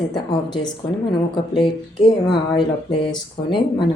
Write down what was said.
అయితే ఆఫ్ చేసుకొని మనం ఒక ప్లేట్కి ఆయిల్ అప్లై చేసుకొని మనం.